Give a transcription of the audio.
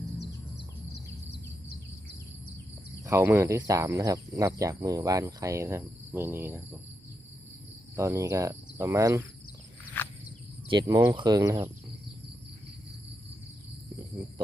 เข้ามือที่สามนะครับ นับจากมือบ้านใครนะครับ มือนี้นะครับผม ตอนนี้ก็ประมาณ7 โมงครึ่งนะครับ